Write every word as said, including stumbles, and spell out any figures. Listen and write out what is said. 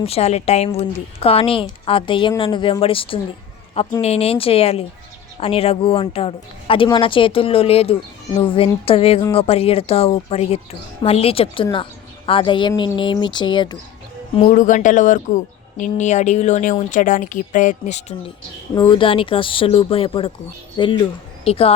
నిమిషాలే టైం ఉంది. కానీ ఆ దయ్యం నన్ను వెంబడిస్తుంది. అప్పుడు నేనేం చేయాలి అని రఘు అంటాడు. అది మన చేతుల్లో లేదు. నువ్వెంత వేగంగా పరిగెడతావో పరిగెత్తు. మళ్ళీ చెప్తున్నా, ఆ దయ్యం నిన్నేమీ చేయదు. మూడు గంటల వరకు నిన్ను ఈ అడవిలోనే ఉంచడానికి ప్రయత్నిస్తుంది. నువ్వు దానికి అస్సలు భయపడకు. వెళ్ళు. ఇక.